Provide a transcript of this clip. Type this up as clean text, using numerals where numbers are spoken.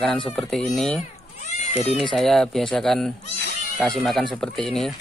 Makanan seperti ini. Jadi ini saya biasakan kasih makan seperti ini.